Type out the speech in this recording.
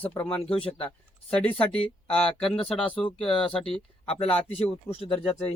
असं प्रमाण घेऊ शकता. सडीसाठी, कंदसडा असो साठी आपल्याला अतिशय उत्कृष्ट दर्जाचं.